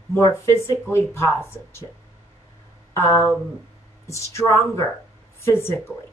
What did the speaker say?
More physically positive, stronger physically.